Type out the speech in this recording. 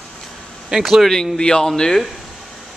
including the all-new